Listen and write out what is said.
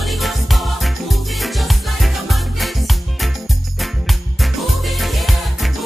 Holy Ghost power, moving just like a magnet. Moving here.